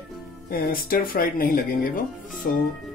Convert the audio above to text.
Stir fried नहीं लगेंगे वो। सो।